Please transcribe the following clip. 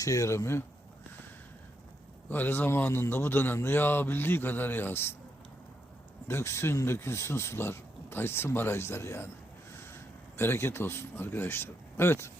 Yaramıyor. Böyle zamanında bu dönemde yağabildiği kadar yağsın. Döksün dökülsün sular. Taşsın barajlar yani. Bereket olsun arkadaşlar. Evet.